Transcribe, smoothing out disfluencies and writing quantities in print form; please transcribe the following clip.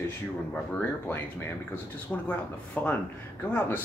Tissue and rubber airplanes, man, because I just want to go out in the fun, go out in the